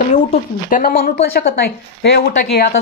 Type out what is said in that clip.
मी उठू त्यांना म्हणू पण शकत नाही, हे उठा की आता.